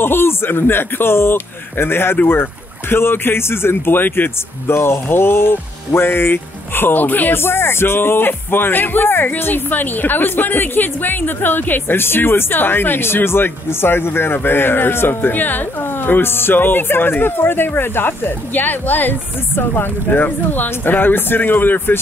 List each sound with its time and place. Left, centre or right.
0.0 s speech: left
4.6 s speech: left
7.3 s speech: left